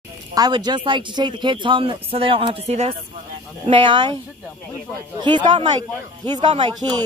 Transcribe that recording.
I would just like to take the kids home so they don't have to see this. May I? He's got my keys.